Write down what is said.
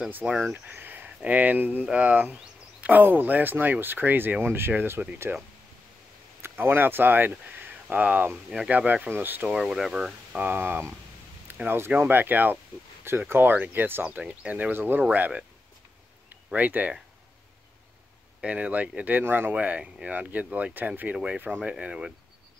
Since learned. And oh, last night was crazy. I wanted to share this with you too. I went outside, I got back from the store, whatever, and I was going back out to the car to get something, and there was a little rabbit right there, and it didn't run away. You know, I'd get like 10 feet away from it, and it would